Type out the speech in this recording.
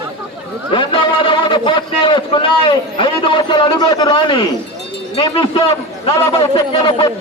రెండవ రౌండ్ పూర్తి చేసుకున్నాయి. 500 అడుగులు రాని నిమిషం 40 సెకండ్లు.